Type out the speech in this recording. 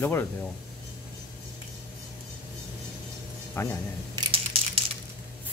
잃어버려도 돼요. 아니.